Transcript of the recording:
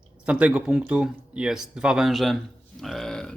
Z tamtego punktu jest dwa węże.